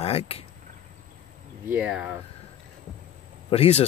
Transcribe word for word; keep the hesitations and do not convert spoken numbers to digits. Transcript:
Yeah. But he's a